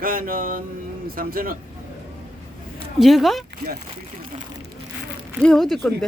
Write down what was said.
가는 3,000원. 얘가? 야, 1kg 3,000원. 얘 어디 건데?